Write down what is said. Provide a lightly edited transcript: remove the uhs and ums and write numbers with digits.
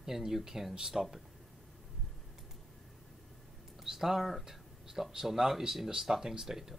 And you can stop it. Start, stop. So now it's in the starting state.